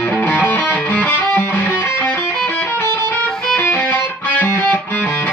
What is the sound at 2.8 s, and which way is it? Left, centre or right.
Music, left.